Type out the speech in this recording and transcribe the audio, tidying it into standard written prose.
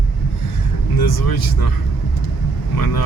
Незвично. У мене.